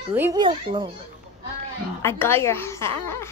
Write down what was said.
Leave me alone. I got your hat.